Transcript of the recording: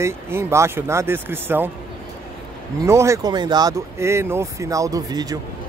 Embaixo na descrição, no recomendado e no final do vídeo.